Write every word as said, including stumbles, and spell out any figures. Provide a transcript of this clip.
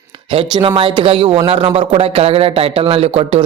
ಹೆಚ್ಚಿನ ಮಾಹಿತಿಗಾಗಿ owner number ಕೂಡ ಕೆಳಗಡೆ ಟೈಟಲ್ನಲ್ಲಿ ಕೊಟ್ಟಿರ್ತೀವಿ.